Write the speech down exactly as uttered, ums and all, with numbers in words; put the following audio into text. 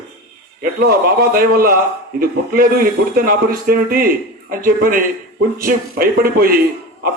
ఎట్లో బాబా దయ వల్ల ఇది కుట్టలేదు, ఇది కుడితే నా పరిస్థితి ఏమిటి అని చెప్పని కొంచెం భయపడిపోయి.